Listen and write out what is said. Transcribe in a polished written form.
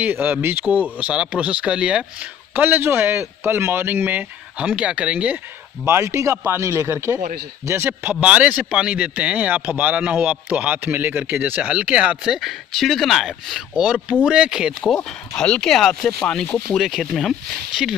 बीज को सारा प्रोसेस कर लिया है। कल जो है, कल मॉर्निंग में हम क्या करेंगे, बाल्टी का पानी लेकर के, जैसे फव्वारे से पानी देते हैं, या फव्वारा ना हो आप तो हाथ में लेकर के जैसे हल्के हाथ से छिड़कना है और पूरे खेत को हल्के हाथ से पानी को पूरे खेत में हम छींट।